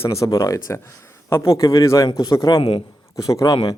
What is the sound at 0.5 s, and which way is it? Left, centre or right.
Speech, left.